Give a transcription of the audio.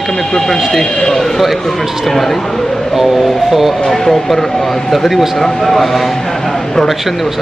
کوم equipments دي، ښه equipments استعمالوي او ښه proper دغه دي ورسره، production دی ورسره.